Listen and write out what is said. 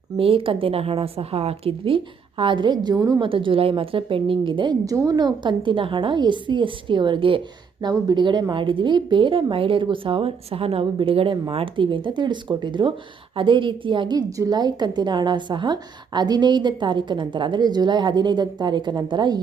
ಮೇ ಕಂತಿನ ಹಣ ಸಹ ಹಾಕಿದ್ವಿ. ಆದರೆ ಜೂನು ಮತ್ತು ಜುಲೈ ಮಾತ್ರ ಪೆಂಡಿಂಗ್ ಇದೆ. ಜೂನ್ ಕಂತಿನ ಹಣ SC ST ಅವರಿಗೆ ನಾವು ಬಿಡುಗಡೆ ಮಾಡಿದ್ವಿ. ಬೇರೆ ಮಹಿಳೆಯರಿಗೂ ಸಹ ನಾವು ಬಿಡುಗಡೆ ಮಾಡ್ತೀವಿ ಅಂತ ತಿಳಿಸ್ಕೊಟ್ಟಿದ್ರು. ಅದೇ ರೀತಿಯಾಗಿ ಜುಲೈ ಕಂತಿನ ಹಣ ಸಹ 15ನೇ ತಾರೀಕು ನಂತರ, ಅಂದರೆ ಜುಲೈ 15ನೇ ತಾರೀಕು ನಂತರ.